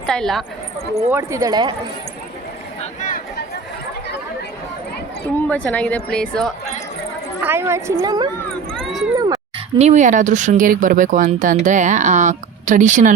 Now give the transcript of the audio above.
ಇಲ್ಲ, ಓಡ್ತಿದ್ದಾಳೆ. ತುಂಬ ಚೆನ್ನಾಗಿದೆ ಪ್ಲೇಸು. ಹಾಯ್ ಮಾ ಚಿನ್ನಮ್ಮ, ಚಿನ್ನಮ್ಮ. ನೀವು ಯಾರಾದರೂ ಶೃಂಗೇರಿಗೆ ಬರಬೇಕು ಅಂತಂದರೆ ಟ್ರೆಡಿಷನಲ್.